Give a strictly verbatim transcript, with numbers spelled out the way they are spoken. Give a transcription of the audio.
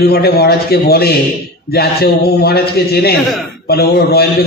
মঠে মহারাজকে বলে যে আচ্ছা অমুক মহারাজকে চেনেন? বলে ও রয়্যাল।